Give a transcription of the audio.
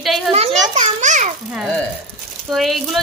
এটাই হচ্ছে। হ্যাঁ, তো এইগুলো।